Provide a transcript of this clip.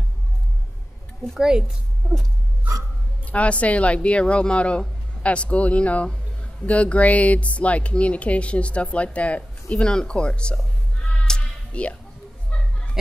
Good grades. I say, like, be a role model at school, you know, good grades, like communication, stuff like that, even on the court. So, yeah.